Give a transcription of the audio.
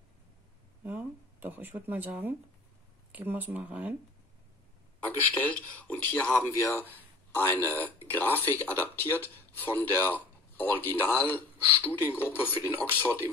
Ja, doch, ich würde mal sagen, geben wir es mal rein. Dargestellt. Und hier haben wir eine Grafik adaptiert von der Originalstudiengruppe für den Oxford.